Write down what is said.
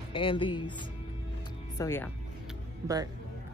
And these. So yeah, but.